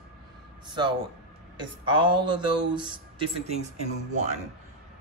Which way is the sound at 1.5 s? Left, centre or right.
Centre.